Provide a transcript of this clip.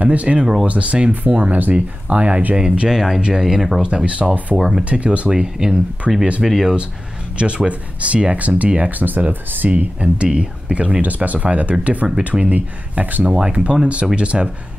And this integral is the same form as the IIJ and JIJ integrals that we solved for meticulously in previous videos, just with Cx and dx instead of C and D, because we need to specify that they're different between the x and the y components. So we just have